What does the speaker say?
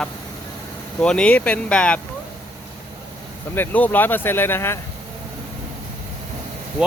ตัวนี้เป็นแบบ สำเร็จรูป 100%เลยนะฮะ หัว